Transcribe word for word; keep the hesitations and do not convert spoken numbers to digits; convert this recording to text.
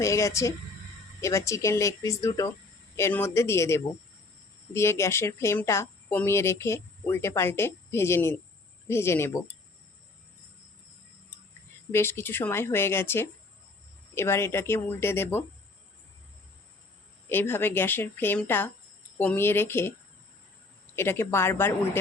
হয়ে গেছে। এবার chicken leg piece দুটো এর মধ্যে দিয়ে দেব। দিয়ে গ্যাসের ফ্লেমটা কমিয়ে রেখে উল্টে পাল্টে ভেজে নি ভেজে নেব। বেশ কিছু সময় হয়ে গেছে, এবার এটাকে উল্টে দেব। এইভাবে গ্যাসের ফ্লেমটা কমিয়ে রেখে এটাকে বারবার উল্টে।